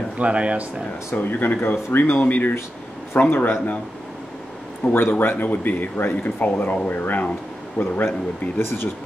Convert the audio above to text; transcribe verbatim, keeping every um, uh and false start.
I'm glad I asked that. Yeah, so you're gonna go three millimeters from the retina, or where the retina would be, right? You can follow that all the way around where the retina would be. This is just